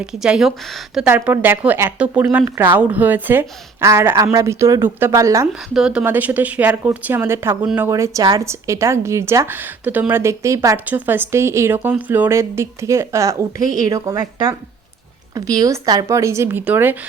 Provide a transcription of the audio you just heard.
কি। যাই হোক, তো তারপর দেখো এত পরিমাণ ক্রাউড হয়েছে আর আমরা ভিতরে ঢুকতে পারলাম। তো তোমাদের সাথে শেয়ার করছি আমাদের ঠাকুরনগরের চার্চ, এটা গির্জা। তো তোমরা দেখতেই পারছো ফার্স্টেই এইরকম ফ্লোরের দিক থেকে উঠেই এইরকম একটা ভিউজ। তারপর এই যে ভিতরে